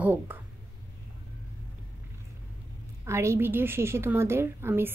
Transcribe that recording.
ভোগ। আর এই ভিডিও শেষে তোমাদের আমি